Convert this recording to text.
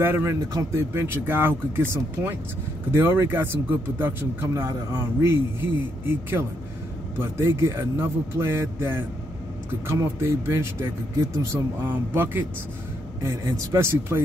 Veteran to come to their bench, a guy who could get some points, because they already got some good production coming out of Reed. He killing. But they get another player that could come off their bench that could get them some buckets and especially play.